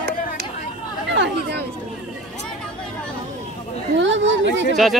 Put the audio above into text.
চ।